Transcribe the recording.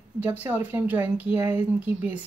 जब से Oriflame join किया है इनकी बेस।